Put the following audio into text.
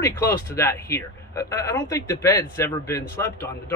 Pretty close to that here. I don't think the bed's ever been slept on. The